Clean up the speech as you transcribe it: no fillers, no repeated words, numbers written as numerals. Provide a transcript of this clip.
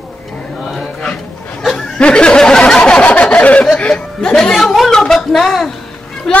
Dali mo, lobat na. Wala.